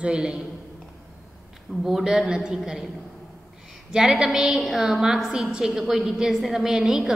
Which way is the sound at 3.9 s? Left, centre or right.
Centre.